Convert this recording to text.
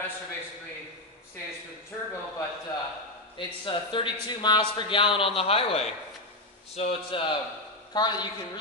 Basically stands for the turbo, but it's 32 miles per gallon on the highway. So it's a car that you can really